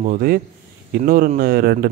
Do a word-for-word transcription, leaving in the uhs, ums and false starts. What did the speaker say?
போது இன்னொரு ரெண்டு.